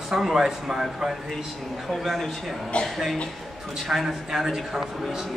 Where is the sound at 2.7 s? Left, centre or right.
Left.